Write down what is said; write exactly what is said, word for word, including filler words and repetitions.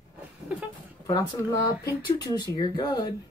Put on some uh, pink tutu so you're good.